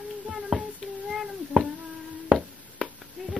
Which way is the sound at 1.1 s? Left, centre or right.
Centre.